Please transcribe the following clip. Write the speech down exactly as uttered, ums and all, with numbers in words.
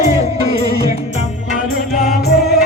ఎందు ఎందమ్మలు నామో.